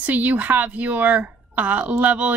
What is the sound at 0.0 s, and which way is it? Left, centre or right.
Speech, right.